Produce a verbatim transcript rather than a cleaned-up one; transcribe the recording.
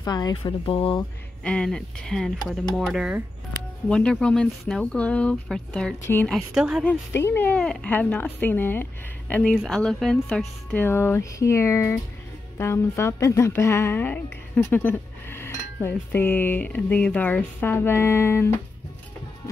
Five for the bowl and ten for the mortar. Wonder Woman snow globe for thirteen. I still haven't seen it. I have not seen it. And these elephants are still here. Thumbs up in the back. Let's see. These are seven.